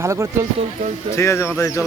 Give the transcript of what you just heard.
ভালো করে তোল তোল তোল তোল। ঠিক আছে মাতাজি, চলো।